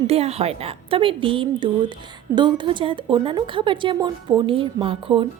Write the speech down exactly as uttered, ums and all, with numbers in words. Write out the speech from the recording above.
দেয়া হয় না। তবে ডিম, দুধ, দুগ্ধজাত অন্যান্য খাবার যেমন পনির, মাখন।